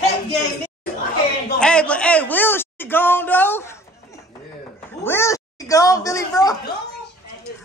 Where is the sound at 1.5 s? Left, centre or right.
Centre.